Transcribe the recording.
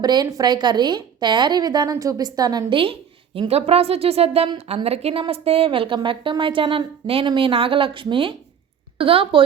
Brain fry curry తయారీ విధానం చూపిస్తానండి. ఇంకా ప్రాసెస్ చూసేద్దాం. అందరికీ నమస్తే, welcome back to my channel. నేను మీ నాగలక్ష్మి. పొయ్యి